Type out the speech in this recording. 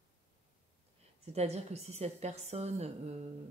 C'est-à-dire que si cette personne